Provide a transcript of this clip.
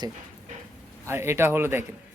আর এটা হলো দেখেন।